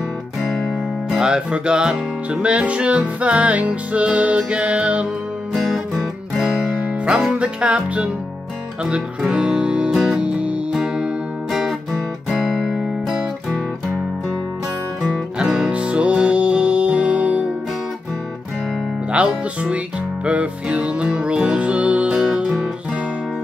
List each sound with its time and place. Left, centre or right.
1.1 s music: centre
5.9 s music: centre
6.7 s music: centre
9.2 s music: centre
10.2 s music: centre
15.0 s music: centre
15.7 s music: centre
19.1 s music: centre
22.1 s music: centre